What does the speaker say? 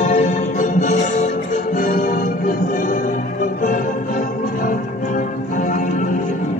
(no speech)